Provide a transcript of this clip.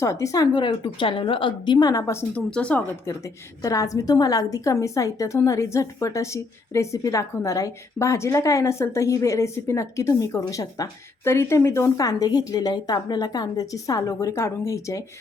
Swati Sandbhor YouTube चॅनलवर अगदी मनापासून तुमचं स्वागत करते. तर आज मी तुम्हाला अगदी कमी साहित्यात होणारी झटपट अशी रेसिपी दाखवणार आहे. भाजीला काय नसेल तर ही रेसिपी नक्की तुम्ही करू शकता. तर इथे मी 2 कांदे घेतलेले आहेत. तर आपल्याला कांद्याची साल वगैरे काढून घ्यायची आहे.